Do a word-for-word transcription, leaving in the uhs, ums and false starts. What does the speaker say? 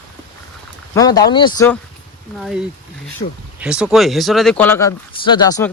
মামা দাও নিয়ে এসছো? না, এই হেসো। হেসো কই? হেসোরা দিয়ে কলা গাছটা যাস।